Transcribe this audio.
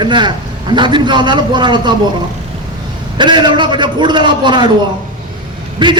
என்ன, அதிமுக வந்தாலும் போராடத்தான் போறோம். ஏன்னா இதை விட கொஞ்சம் கூடுதலா போராடுவோம்.